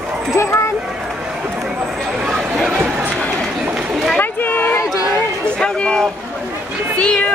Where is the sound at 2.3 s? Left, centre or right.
Centre.